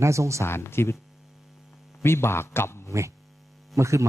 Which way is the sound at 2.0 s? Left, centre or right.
Left.